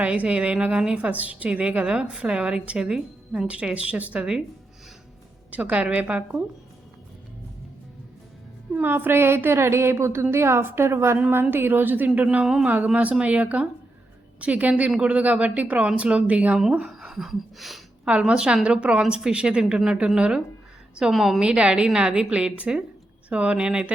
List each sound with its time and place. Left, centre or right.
0.0 s a woman's voice: right
0.9 s a woman's voice: right
5.5 s a woman's voice: right
8.7 s a woman's voice: right
11.5 s a woman's voice: right
14.8 s a woman's voice: centre
16.8 s a sound: centre
17.2 s a sound: centre
18.0 s a woman's voice: centre
21.1 s a woman's voice: centre
21.4 s a woman's voice: right